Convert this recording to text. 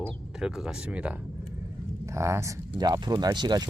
될 것 같습니다. 다 이제 앞으로 날씨가.